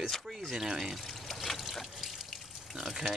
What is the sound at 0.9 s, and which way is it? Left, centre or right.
Pour, centre.